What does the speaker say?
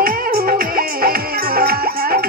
हुए, ओ राधा।